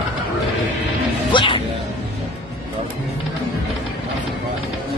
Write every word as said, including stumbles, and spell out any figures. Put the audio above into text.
Black.